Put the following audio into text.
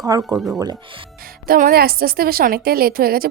ঘর করবে বলে। তো আমাদের আস্তে আস্তে বেশ অনেকটাই লেট হয়ে গেছে।